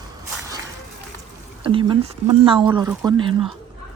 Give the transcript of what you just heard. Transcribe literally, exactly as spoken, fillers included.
อันนี้มันมันเน่าแล้วทุกคนเห็นบ่